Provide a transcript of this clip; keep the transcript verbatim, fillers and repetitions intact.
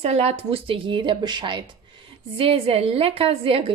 Salat wusste jeder Bescheid. Sehr, sehr lecker, sehr